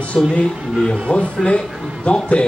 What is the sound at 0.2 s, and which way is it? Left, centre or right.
A man's voice, left.